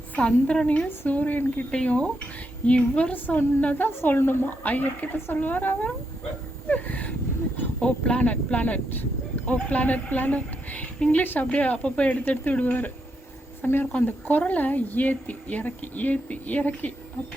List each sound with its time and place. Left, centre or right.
0.2 s a woman's voice: centre
0.9 s speech: left
1.7 s a woman's voice: centre
6.7 s a sound: left
7.8 s speech: centre
13.6 s speech: left